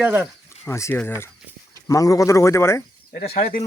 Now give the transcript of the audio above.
হাজার। 80,000। মাংস কতটুকু হইতে পারে? এটা 3.5।